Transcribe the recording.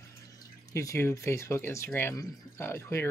YouTube, Facebook, Instagram, Twitter.